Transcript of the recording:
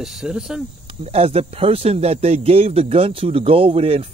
A citizen? As the person that they gave the gun to go over there and